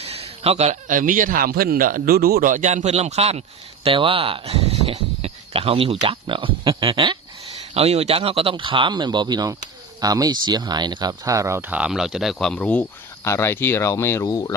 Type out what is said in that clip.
เฮาก็มีจะถามเพิ่นดูๆดอกย่านเพิ่นรำคาญแต่ว่า ก็เฮามีหูจักเนาะ เฮามีหูจักเฮาก็ต้องถามแม่นบ่พี่น้อง ไม่เสียหายนะครับ ถ้าเราถามเราจะได้ความรู้อะไรที่เราไม่รู้